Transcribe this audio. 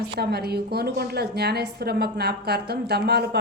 సంస్థ మరియు గోనుగుంట్ల జ్ఞానేశ్వరమ్మ జ్ఞాపకార్థం దమ్మాలపాడు.